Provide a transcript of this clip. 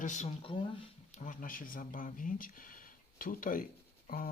Rysunku można się zabawić. Tutaj.